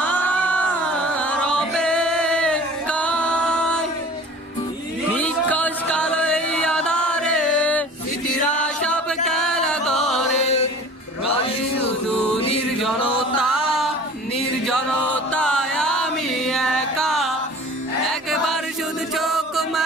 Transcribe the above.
অপেক্ষায়। নিকষ কালো এই আধারে স্মৃতিরা সব খেলা করে, শুধু নির্জনতা, নির্জনতায় আমি একা। একবার শুধু চোখ।